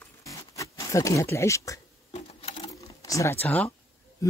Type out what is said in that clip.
فاكهة العشق زرعتها.